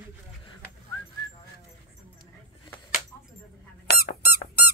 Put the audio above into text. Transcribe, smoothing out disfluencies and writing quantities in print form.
Also doesn't have any.